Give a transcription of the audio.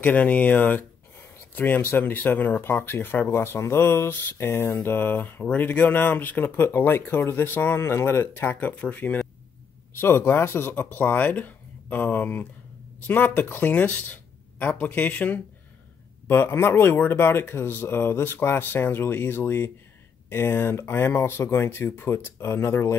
Get any 3M77 or epoxy or fiberglass on those, and we're ready to go now. I'm just going to put a light coat of this on and let it tack up for a few minutes. So the glass is applied. It's not the cleanest application, but I'm not really worried about it because this glass sands really easily, and I am also going to put another layer.